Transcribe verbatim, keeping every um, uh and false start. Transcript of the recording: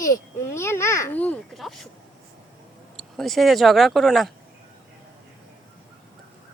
নিয়ে না। হয়েছে যে, ঝগড়া করো না।